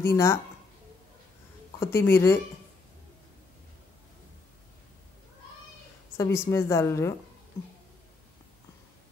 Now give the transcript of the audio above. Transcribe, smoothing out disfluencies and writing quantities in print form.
पुदीना, कोथिमीर सब इसमें डाल रही हूँ।